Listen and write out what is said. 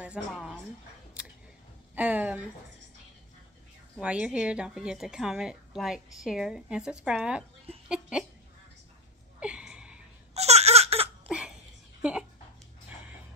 As a mom. While you're here, don't forget to comment, like, share, and subscribe.